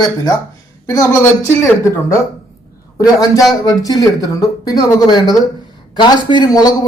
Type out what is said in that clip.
വേപ്പില. പിന്നെ നമ്മൾ റെഡ് ചില്ലി എടുത്തിട്ടുണ്ട്, ഒരു 5-6 റെഡ് ചില്ലി എടുത്തിട്ടുണ്ട്. പിന്നെ നമുക്ക് വേണ്ടത് കാശ്മീരി മുളക്.